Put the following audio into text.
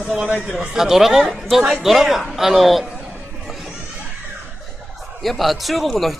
あ、ドラゴン、やっぱ中国の人。